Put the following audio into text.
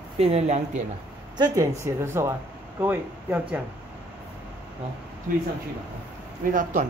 变成两点了。这点写的时候啊，各位要这样啊推上去的啊，因为它断。